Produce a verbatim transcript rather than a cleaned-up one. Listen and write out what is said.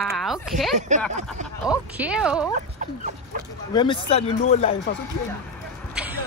Ah, okay. Okay, oh. Wei mi sisa ni no line fa so pie.